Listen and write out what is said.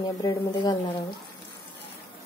या ब्रेडमध्ये घालणार आहोत.